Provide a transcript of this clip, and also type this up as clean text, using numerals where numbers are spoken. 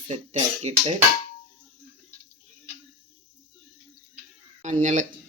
സെറ്റാക്കിയിട്ട് മഞ്ഞൾ.